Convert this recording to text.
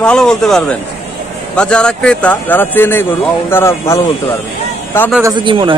ভালো বলতে পারবেন, বা যারা ক্রেতা, যারা চেনে গরু, তারা ভালো বলতে পারবেন। তা আপনার কাছে কি মনে হয়?